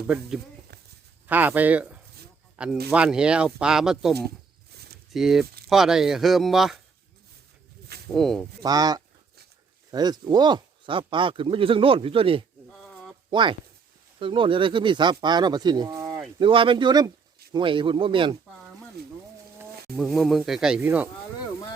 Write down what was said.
เป็น พาไป อันว่านแหเอาปลามาต้ม สิพ่อได้เฮิมวะ โอ้ปลา ใส่โอ้สาปลาขึ้นมาอยู่ทึ่งโน่นพี่ตัวนี้ ว้าย ทึ่งโน่นจะได้ขึ้นมีสาปลาเนาะบัดที่นี่ นึกว่ามันอยู่น้ำห่วยหุ่นบ่แม่น ปลามันเนาะ มึงใกล้ๆพี่น้อง มาเร็วมา